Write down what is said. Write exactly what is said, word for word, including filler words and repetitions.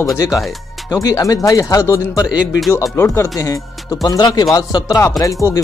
बजे का है, क्योंकि अमित भाई हर दो दिन पर एक वीडियो अपलोड करते हैं, तो पंद्रह के बाद सत्रह अप्रैल को।